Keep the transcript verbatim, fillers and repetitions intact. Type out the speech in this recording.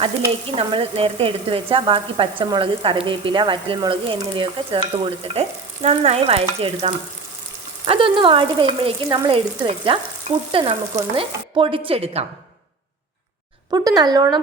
അതിലേക്ക് നമ്മൾ നേരത്തെ എടുത്തു വെച്ച ബാക്കി പച്ചമുളക്, കറിവേപ്പില, വറ്റൽമുളക് എന്നിവയൊക്കെ ചേർത്ത് കൊടുത്തിട്ട് നന്നായി വഴറ്റിയെടുക്കാം. അതൊന്ന് വാടി വരുമ്പോഴേക്കും നമ്മൾ എടുത്തു വെച്ച പുട്ട് നമുക്കൊന്ന് പൊടിച്ചെടുക്കാം. പുട്ട് നല്ലോണം.